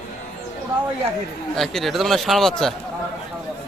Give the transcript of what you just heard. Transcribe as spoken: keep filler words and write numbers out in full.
ওটাও ওই একই রেট। একই রেট, এটা তো মানে ষাঁড় বাচ্চা।